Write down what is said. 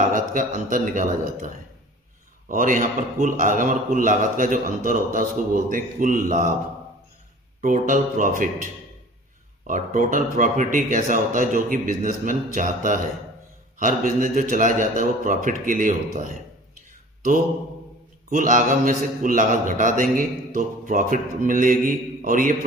लागत का अंतर निकाला जाता है। और यहाँ पर कुल आगम और कुल लागत का जो अंतर होता है उसको बोलते हैं कुल लाभ, टोटल प्रॉफिट। और टोटल प्रॉफिट ही कैसा होता है जो कि बिजनेसमैन चाहता है। हर बिजनेस जो चलाया जाता है वो प्रॉफिट के लिए होता है। तो कुल आगम में से कुल लागत घटा देंगे तो प्रॉफिट मिलेगी और ये।